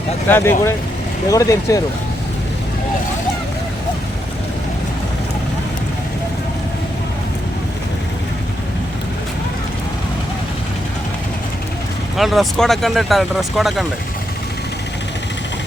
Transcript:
ഇതേ കൂടെ തിരിച്ചു വരും. ഡ്രസ് കോഡൊക്കെ ഉണ്ട് കേട്ടോ, ഡ്രസ് കോഡൊക്കെ ഉണ്ട്.